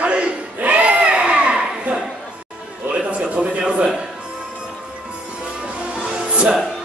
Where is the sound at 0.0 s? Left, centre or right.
Right.